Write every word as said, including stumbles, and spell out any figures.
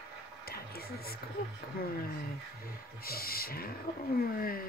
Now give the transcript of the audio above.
Da ist es, guck mal. Schau mal.